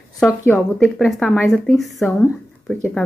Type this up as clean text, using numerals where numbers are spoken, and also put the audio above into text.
Só que, ó, vou ter que prestar mais atenção, porque tá